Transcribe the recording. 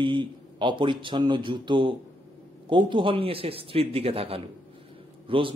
অপরিচ্ছন্ন জুতো। কৌতূহল নিয়ে সে স্ত্রীর দিকে তাকালো। রোজ।